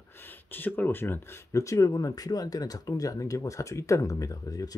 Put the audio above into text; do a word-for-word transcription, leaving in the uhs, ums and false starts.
칠십팔 보시면 역지 밸브는 필요한 때는 작동되지 않는 경우가 자주 있다는 겁니다. 그래서 역지